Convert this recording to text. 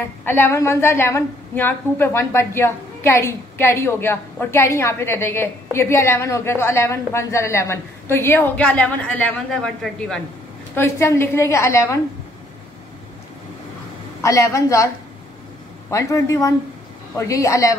11 1 ज़ा 11, यहाँ 2 पे 1 बच गया, कैरी कैरी हो गया और कैरी यहाँ पे दे देंगे, ये भी 11 हो गया, तो 11 1 ज़ा 11, तो ये हो गया 11 11 ज़ा 121। तो इससे हम लिख लेंगे 11 11 ज़ा 121 और यही 11।